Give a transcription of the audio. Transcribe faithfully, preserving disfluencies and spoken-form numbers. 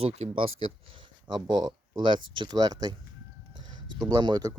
Suzuki Basket або Let's чотири. З проблемою такою.